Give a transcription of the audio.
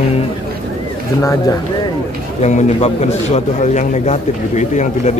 Jenazah yang menyebabkan sesuatu hal yang negatif gitu, itu yang tidak.